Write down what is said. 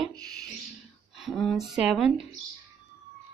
7।